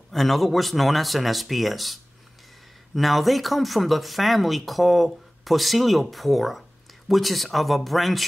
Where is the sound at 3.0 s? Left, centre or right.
Centre.